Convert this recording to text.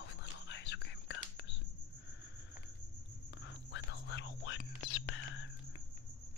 Little ice cream cups with a little wooden spoon.